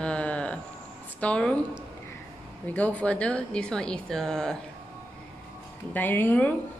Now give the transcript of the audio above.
Storeroom. We go further. This one is the dining room.